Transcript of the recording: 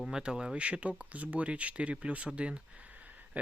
Металевий щиток в зборі 4 плюс 1.